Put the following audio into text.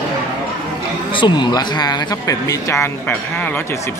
สุ่มราคานะครับ เป็ดมีจาน 85 170